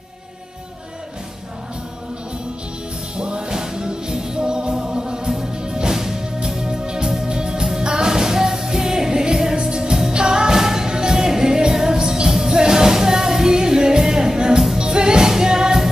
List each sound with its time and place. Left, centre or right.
3.2 s music: right
3.5 s music: right
7.2 s organ: right
7.8 s music: right
12.3 s music: centre
12.5 s music: right